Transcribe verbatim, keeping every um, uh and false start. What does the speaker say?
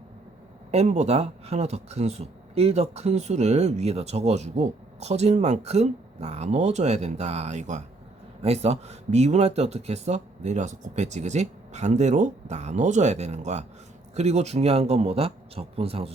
n보다 하나 더 큰 수, 일 더 큰 수를 위에다 적어주고 커진 만큼 나눠줘야 된다 이거야. 알겠어? 미분할 때 어떻게 했어? 내려와서 곱했지, 그지? 반대로 나눠줘야 되는 거야. 그리고 중요한 건 뭐다? 적분상수.